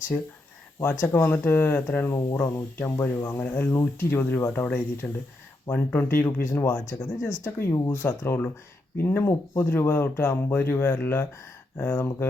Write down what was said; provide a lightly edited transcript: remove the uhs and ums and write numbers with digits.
വാച്ചൊക്കെ വന്നിട്ട് എത്രയാണ്, 100-ഓ 150 രൂപ അങ്ങനെ, 120 രൂപ കേട്ടോ അവിടെ എഴുതിയിട്ടുണ്ട്. 120 റുപ്പീസിന് വാച്ചൊക്കെ. അത് ജസ്റ്റൊക്കെ യൂസ് അത്രേ ഉള്ളൂ. പിന്നെ 30 രൂപ തൊട്ട് 50 രൂപ വരെയുള്ള നമുക്ക്.